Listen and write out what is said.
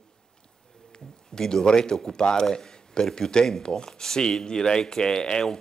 vi dovrete occupare per più tempo? Sì, direi che è un